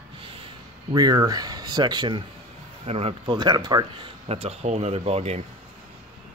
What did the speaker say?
Rear section, I don't have to pull that apart. That's a whole nother ball game.